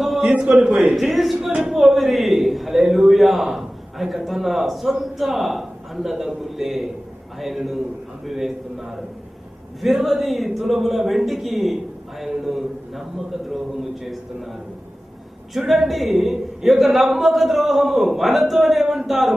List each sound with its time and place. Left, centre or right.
0.4 s a man's voice: centre
0.9 s a man's voice: centre
15.5 s a man's voice: centre